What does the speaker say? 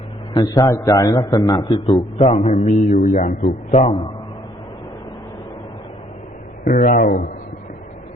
ให้ใช้จ่ายลักษณะที่ถูกต้องให้มีอยู่อย่างถูกต้อง เรา